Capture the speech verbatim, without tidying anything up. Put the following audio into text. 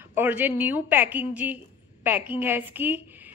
और ये new packing जी packing है इसकी।